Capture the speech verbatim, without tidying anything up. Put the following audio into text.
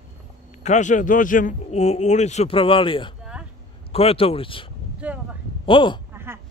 Kaže, dođem u ulicu Provalija. Da. Koja je to ulica? To je ova. Ovo? Aha.